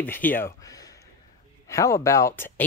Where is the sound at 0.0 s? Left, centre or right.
Centre.